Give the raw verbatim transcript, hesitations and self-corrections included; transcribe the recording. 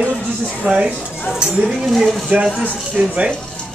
Of Jesus Christ, believing in Him, John three sixteen, right?